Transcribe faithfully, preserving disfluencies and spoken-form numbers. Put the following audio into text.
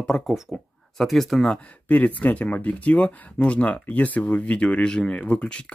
Парковку. Соответственно, перед снятием объектива нужно, если вы в видеорежиме, выключить.